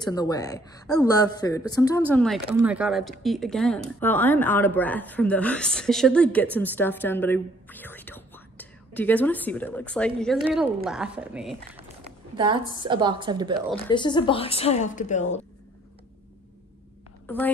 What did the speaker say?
In the way. I love food, but sometimes I'm like, oh my God, I have to eat again. Well, I'm out of breath from those. I should like get some stuff done, but I really don't want to. Do you guys want to see what it looks like? You guys are gonna laugh at me. That's a box I have to build. This is a box I have to build. Like,